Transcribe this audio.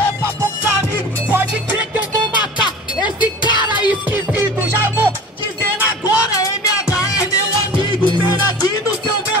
É pra poucos amigos, pode crer que eu vou matar esse cara esquisito. Já vou dizendo agora, MH é meu amigo. Pena aqui no seu.